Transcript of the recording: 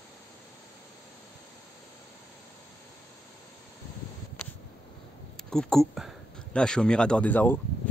Coucou, là je suis au Mirador des Arros.